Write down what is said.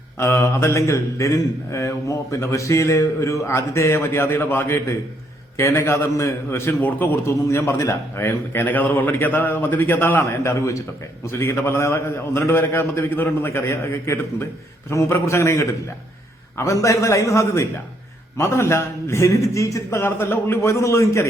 അതല്ലെങ്കിൽ ലെനിൻ പിന്നെ റഷ്യയിലെ ഒരു ആതിഥേയ മര്യാദയുടെ ഭാഗമായിട്ട് KNA ഖാദറിന് റഷ്യൻ വോഡ്ക കൊടുത്തു എന്നൊന്നും ഞാൻ പറഞ്ഞില്ല. KNA Khader വെള്ളമടിക്കാത്ത, മദ്യപിക്കാത്ത ആളാണ് എന്റെ അറിവ് വെച്ചിട്ടൊക്കെ. മുസ്ലിം ലീഗിന്റെ പല നേതാക്കൾ ഒന്ന് രണ്ട് പേരൊക്കെ മദ്യപിക്കുന്നവരുണ്ടെന്നൊക്കെ അറിയാം, കേട്ടിട്ടുണ്ട്. പക്ഷെ മൂപ്പരെ കുറിച്ച് അങ്ങനെ ഞാൻ കേട്ടിട്ടില്ല. അപ്പൊ എന്തായിരുന്നാലും അതിന് സാധ്യതയില്ല. മാത്രമല്ല, ലെനിൻ ജീവിച്ചിരുന്ന കാലത്തല്ല പുള്ളി പോയതെന്നുള്ളത് എനിക്കറിയാം.